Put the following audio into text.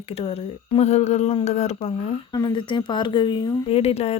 ஆக்கிடுவார். மகள்கள்லாம் அங்கே தான் இருப்பாங்க. ஆனந்தத்தையும் பார்கவியும் லேடி லாயர்.